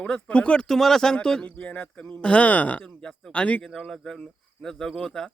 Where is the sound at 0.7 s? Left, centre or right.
Centre.